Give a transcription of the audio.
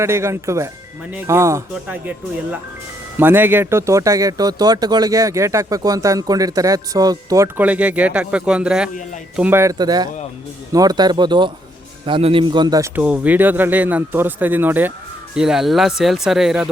ಅಡಿ ಗಂಟ್ಲುವೆ. ಮನೆ ತೋಟ ಗೇಟು ಎಲ್ಲ. ಮನೆ ಗೇಟು, ತೋಟ ಗೇಟು. ತೋಟಗಳಿಗೆ ಗೇಟ್ ಹಾಕಬೇಕು ಅಂತ ಅಂದ್ಕೊಂಡಿರ್ತಾರೆ. ಸೊ ತೋಟಗಳಿಗೆ ಗೇಟ್ ಹಾಕಬೇಕು ಅಂದರೆ ತುಂಬ ಇರ್ತದೆ. ನೋಡ್ತಾ ಇರ್ಬೋದು. ನಾನು ನಿಮ್ಗೊಂದಷ್ಟು ವೀಡಿಯೋದ್ರಲ್ಲಿ ನಾನು ತೋರಿಸ್ತಾ ಇದ್ದೀನಿ ನೋಡಿ. ಇಲ್ಲೆಲ್ಲ ಸೇಲ್ಸರೇ ಇರೋದು.